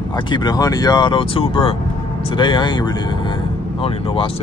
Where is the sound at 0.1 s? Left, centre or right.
Centre.